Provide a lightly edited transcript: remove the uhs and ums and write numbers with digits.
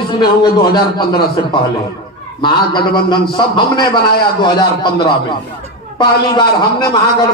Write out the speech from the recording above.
सुने होंगे 2015 से पहले महागठबंधन सब हमने बनाया। 2015 में पहली बार हमने महागठबंधन।